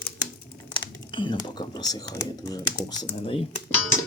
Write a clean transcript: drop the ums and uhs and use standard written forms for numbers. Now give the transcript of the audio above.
Ну, поки просихає, дуже коксу не даю.